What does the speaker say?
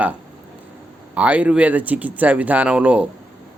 ఆయుర్వేద చికిత్సా విధానంలో.